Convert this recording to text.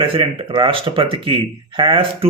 President రాష్ట్రపతికి, has to.